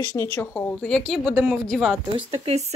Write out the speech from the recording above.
Чохол, який будемо вдівати. Ось такий.